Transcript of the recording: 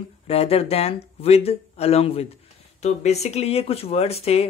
rather than, with, along with. तो basically ये कुछ वर्ड्स थे।